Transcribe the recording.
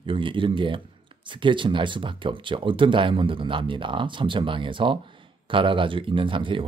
여기 이런 게 스케치 날 수밖에 없죠. 어떤 다이아몬드도 납니다. 삼천방에서 갈아가지고 있는 상태에.